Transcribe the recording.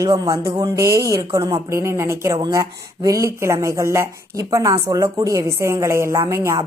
செல்வம் வந்து கொண்டே இருக்கணும் அப்படின்னு நினைக்கிறவங்க வெள்ளிக்கிழமைகள்ல இப்ப நான் சொல்லக்கூடிய விஷயங்களை எல்லாமே ஞாபகம்.